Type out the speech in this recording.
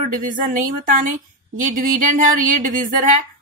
Divisor नहीं बताने, ये डिविडेंड है और ये डिवीजर है।